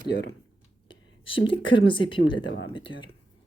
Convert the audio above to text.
Şimdi kırmızı ipimle devam ediyorum.